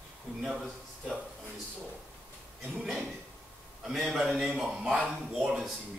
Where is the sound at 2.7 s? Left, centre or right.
Centre.